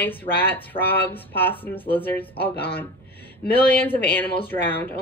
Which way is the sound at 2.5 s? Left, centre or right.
Left.